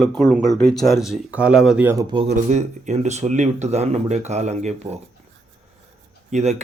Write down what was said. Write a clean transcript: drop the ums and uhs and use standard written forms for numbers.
உங்கள் ரீசார்ஜ் காலாவதியாக போகிறது என்று சொல்லிவிட்டு தான் நம்முடைய கால் அங்கே போகும். இதை.